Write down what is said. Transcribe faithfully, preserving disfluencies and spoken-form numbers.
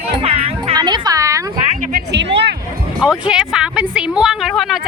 ฝาง อันนี้ฝาง ฝางจะเป็นสีม่วง โอเค ฝางเป็นสีม่วงค่ะทุกคนเราจะ